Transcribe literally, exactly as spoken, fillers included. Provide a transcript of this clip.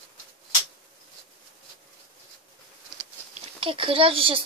이렇게 그려주셨.